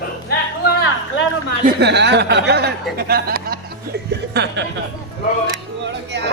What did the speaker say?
રાખવાળા આખલાનો માલિક.